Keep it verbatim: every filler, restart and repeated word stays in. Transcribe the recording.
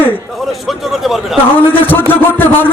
তাহলে সহ্য করতে পারবে না। তাহলে যে সহ্য করতে পারবে।